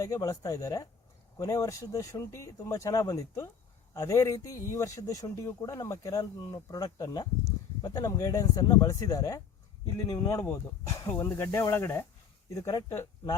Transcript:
ಬಳಸ್ತಾ ಇದ್ದಾರೆ. ಕೊನೆ ವರ್ಷದ ಶುಂಠಿ ತುಂಬ ಚೆನ್ನಾಗಿ ಬಂದಿತ್ತು. ಅದೇ ರೀತಿ ಈ ವರ್ಷದ ಶುಂಠಿಗೂ ಕೂಡ ನಮ್ಮ ಕೆರಾನ್ ಪ್ರಾಡಕ್ಟನ್ನು ಮತ್ತು ನಮ್ಮ ಗೈಡೆನ್ಸನ್ನು ಬಳಸಿದ್ದಾರೆ. ಇಲ್ಲಿ ನೀವು ನೋಡ್ಬೋದು, ಒಂದು ಗಡ್ಡೆ ಒಳಗಡೆ ಇದು ಕರೆಕ್ಟ್.